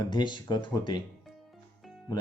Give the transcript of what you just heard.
मध्ये शिकत होते.